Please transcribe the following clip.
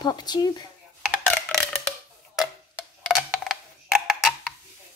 PopTube.